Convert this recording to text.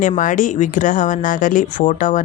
ಮಾಡಿ ವಿಗ್ರಹವನ್ನಾಗಲಿ ಫೋಟೋವನ್ನು.